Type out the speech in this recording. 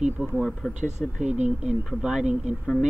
People who are participating in providing information.